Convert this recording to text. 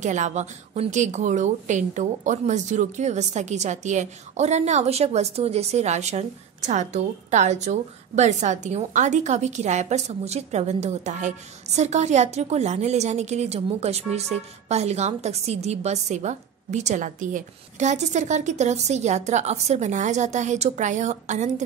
के अलावा उनके घोड़ों, टेंटों और मजदूरों की व्यवस्था की जाती है और अन्य आवश्यक वस्तुओं जैसे राशन, छातों, टार्चों, बरसातियों आदि का भी किराए पर समुचित प्रबंध होता है। सरकार यात्रियों को लाने ले जाने के लिए जम्मू कश्मीर से पहलगाम तक सीधी बस सेवा भी चलाती है। राज्य सरकार की तरफ से यात्रा अफसर बनाया जाता है जो प्रायः अनंत।